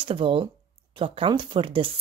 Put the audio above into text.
First of all, to account for the